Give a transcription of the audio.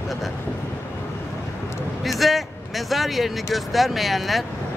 Kadar. Bize mezar yerini göstermeyenler.